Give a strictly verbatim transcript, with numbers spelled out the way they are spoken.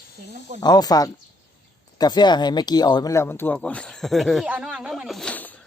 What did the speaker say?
เข่งน้ำกลน เอาฝากกาแฟให้แม่กี้เอาให้มันแล้วมันทั่วก่อน พี่เอาน้องเด้อมานี่